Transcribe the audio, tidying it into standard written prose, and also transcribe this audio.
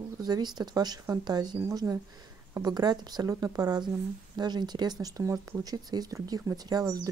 Зависит от вашей фантазии. Можно обыграть абсолютно по-разному. Даже интересно, что может получиться из других материалов, с